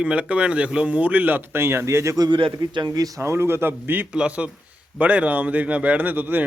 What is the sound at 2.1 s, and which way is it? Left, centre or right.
Speech, right.